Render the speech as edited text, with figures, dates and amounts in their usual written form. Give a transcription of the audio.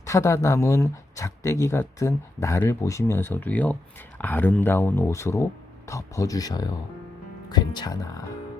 타다 남은 작대기 같은 나를 보시면서도요, 아름다운 옷으로 덮어주셔요. 괜찮아.